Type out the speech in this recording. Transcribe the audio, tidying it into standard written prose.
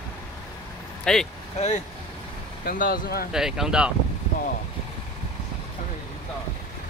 哎，可以，刚到是吗？对，刚到。哦，他们已经到了。